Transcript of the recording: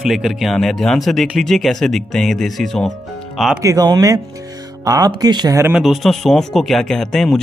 लेकर के आना है। ध्यान से देख लीजिए कैसे दिखते हैं ये देसी सौंफ। आपके गांव में, आपके शहर में दोस्तों सौंफ को क्या कहते हैं मुझे।